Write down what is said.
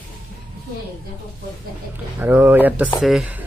আৰু ইয়াত আছে।